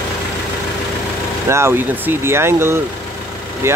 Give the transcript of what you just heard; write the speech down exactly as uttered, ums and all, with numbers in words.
Now you can see the angle, the